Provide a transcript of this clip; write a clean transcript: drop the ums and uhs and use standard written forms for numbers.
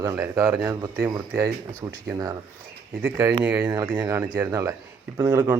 Car ഞാൻ വൃത്തിയായി സൂക്ഷിക്കുന്നതാണ്. ഇത് കഴിഞ്ഞ് നിങ്ങൾക്ക് ഞാൻ കാണിച്ചു തരുന്നതല്ലേ. ഇപ്പം നിങ്ങൾക്ക്.